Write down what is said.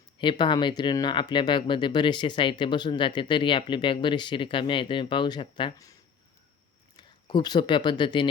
हे पहा मैत्रिणींनो, आपल्या बॅगमध्ये बरेचसे साहित्य बसून जाते, तरी आपली बॅग बरीचशी रिकामी आहे. तुम्ही पाहू शकता. खूप सोप्या पद्धतीने.